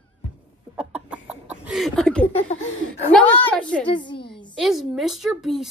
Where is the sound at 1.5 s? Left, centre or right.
Centre.